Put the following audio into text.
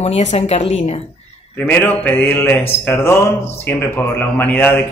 Comunidad sancarlina? Primero, pedirles perdón, siempre por la humanidad.